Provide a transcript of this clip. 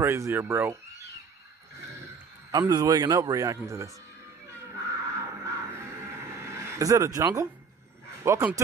Crazier, bro. I'm just waking up reacting to this. Is it a jungle? Welcome to.